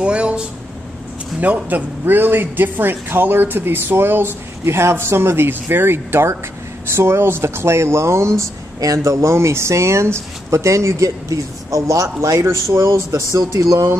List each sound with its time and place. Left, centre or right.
0.0 s a sound: centre
1.4 s speech: right
8.7 s speech: right